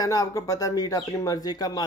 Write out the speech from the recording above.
है ना, आपको पता मीट अपनी मर्जी का।